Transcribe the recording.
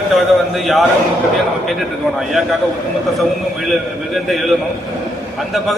வந்து யாரும் கிட்டே நம்ம கேட்டுட்டு இருக்கோம். ஐயாக்காக ஒட்டுமொத்த சமூகம் வெகுண்டு எழுதணும். அந்த.